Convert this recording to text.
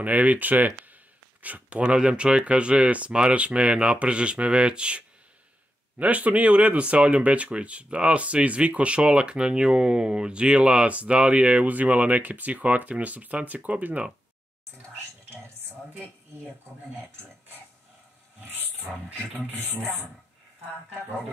Ne viče. Ponavljam, čovjek kaže, smaraš me, naprežeš me već. Nešto nije u redu sa Oljom Bećković. Da li se izviko Šolak na nju, Đilas, da li je uzimala neke psihoaktivne supstance, ko bi znao? Ste došli večeras ovde, iako me ne čujete. Stvarno, čitam ti s usana. Pa kako?